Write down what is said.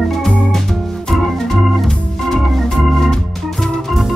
(no speech)